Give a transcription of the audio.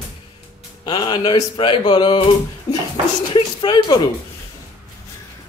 Ah, no spray bottle. There's no spray bottle.